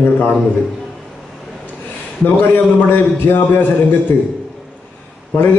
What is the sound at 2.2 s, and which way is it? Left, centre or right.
A man's voice, left.